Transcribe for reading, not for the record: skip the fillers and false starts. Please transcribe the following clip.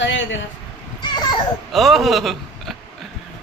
ओहो।